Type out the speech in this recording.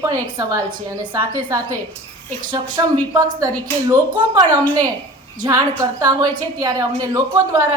પણ એક સવાલ છે. અને સાથે સાથે એક સક્ષમ વિપક્ષ તરીકે લોકો પણ અમને જાણ કરતા હોય છે, ત્યારે અમને લોકો દ્વારા.